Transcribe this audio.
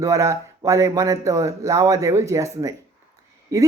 ద్వారా వాళ్ళ మనతో లావాదేవీలు చేస్తున్నాయి. ఇది.